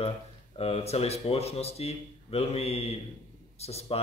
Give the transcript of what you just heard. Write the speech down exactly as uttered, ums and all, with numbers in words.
celej spoločnosti. Veľmi sa spája.